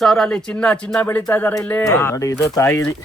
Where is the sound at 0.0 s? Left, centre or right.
Centre.